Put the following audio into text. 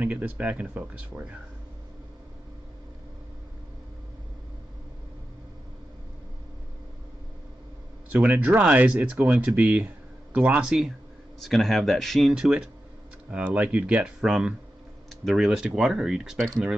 To get this back into focus for you. So when it dries, it's going to be glossy. It's going to have that sheen to it, like you'd get from the realistic water, or you'd expect from the